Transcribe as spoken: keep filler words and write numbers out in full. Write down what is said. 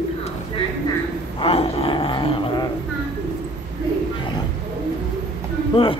南南八股、内湾、头。